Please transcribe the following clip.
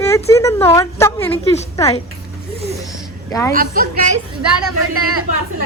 ചേച്ചീന്റെ നോട്ടം എനിക്കിഷ്ടായി. അപ്പൊ ഗൈസ്, ഇതാണ് നമ്മുടെ.